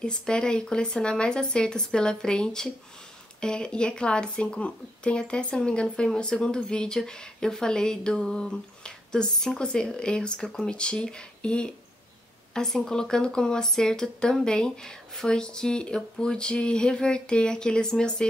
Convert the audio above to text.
Espero aí colecionar mais acertos pela frente. E é claro, assim, como tem até, se não me engano, foi o meu segundo vídeo, eu falei dos 5 erros que eu cometi e, assim, colocando como um acerto também foi que eu pude reverter aqueles meus